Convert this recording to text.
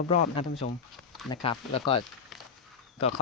รอบๆนะท่านผู้ชมนะครับ แล้วก็